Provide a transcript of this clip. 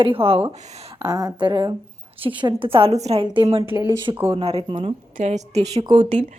तरी व्हावं. तर शिक्षण तर चालूच राहील, ते म्हटलेले शिकवणार आहेत म्हणून ते शिकवतील.